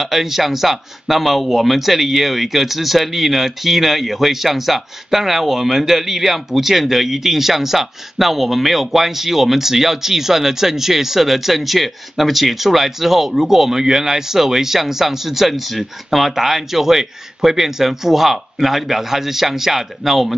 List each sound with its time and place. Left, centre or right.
0.0 s speech: centre